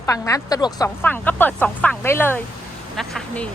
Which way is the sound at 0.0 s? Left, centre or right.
Centre.